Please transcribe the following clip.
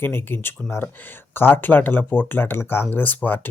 నెగ్గించుకున్నారు. కాట్లాటల పోట్లాటల Congress party.